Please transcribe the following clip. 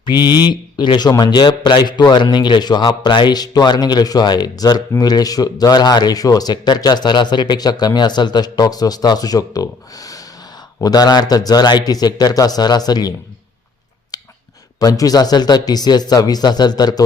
PE ratio म्हणजे price to earning ratio. हा price to earning ratio आहे. जर हा रेशो सेक्टरच्या सरासरीपेक्षा कमी असेल तर स्टॉक स्वस्त असू शकतो. उदाहरणार्थ, जर IT सेक्टरचा सरासरी 25 असेल तर TCSचा 20 असेल तर तो.